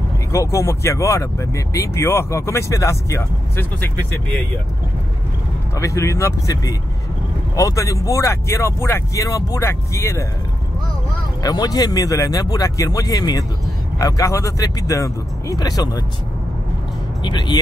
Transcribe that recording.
Como aqui agora, bem pior, ó, como esse pedaço aqui, ó. Vocês conseguem perceber aí, ó. Talvez pelo vídeo não dá pra perceber. Ó, o tanto de um buraqueiro, uma buraqueira, uma buraqueira. É um monte de remendo, aliás, não é buraqueiro, um monte de remendo. Aí o carro anda trepidando. Impressionante. E